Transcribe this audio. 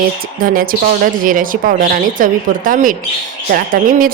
धन्याची powder, जिऱ्याची powder आणि चवीपुरता मीठ. तर आता मी मिरची.